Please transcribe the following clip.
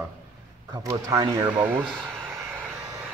A couple of tiny air bubbles.